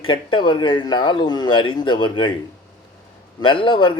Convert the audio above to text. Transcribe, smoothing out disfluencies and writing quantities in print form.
கெட்டவர்கள் நாளும் அறிந்தவர்கள், நல்லவர்கள்.